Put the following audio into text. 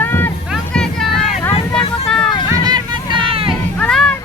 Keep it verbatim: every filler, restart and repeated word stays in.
গঙ্গা জল ঢালবে কোথায়? বাবার মাথায়।